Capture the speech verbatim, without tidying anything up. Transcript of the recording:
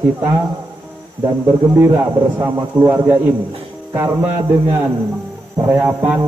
Cita dan bergembira bersama keluarga ini, karena dengan perayaan.